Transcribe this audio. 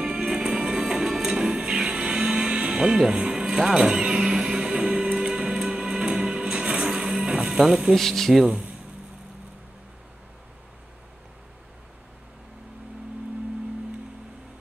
Olha, cara. Matando com estilo.